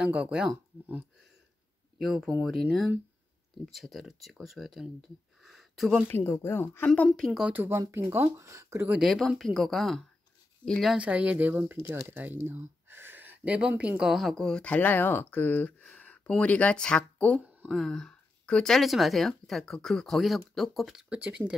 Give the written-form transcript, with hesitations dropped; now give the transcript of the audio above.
거고요. 요 봉오리는 좀 제대로 찍어줘야 되는데 두 번 핀 거고요. 한 번 핀 거, 두 번 핀 거, 그리고 네 번 핀 거가 1년 사이에 네 번 핀 게 어디가 있나. 네 번 핀 거하고 달라요. 그 봉우리가 작고, 그거 자르지 마세요. 다 거기서 또 꽃이 핀대.